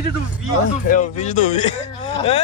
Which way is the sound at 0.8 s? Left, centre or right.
Left.